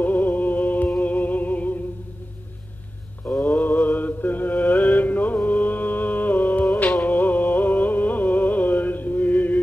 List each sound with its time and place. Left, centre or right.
0.0 s music: left
3.4 s mantra: left
7.0 s a sound: left